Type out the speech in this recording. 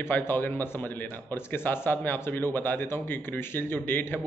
5000 मत समझ लेना। और इसके साथ साथ मैं आप सभी लोग बता देता हूँ कि क्रूशियल जो डेट है वो